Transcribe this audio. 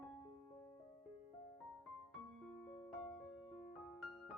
(no speech)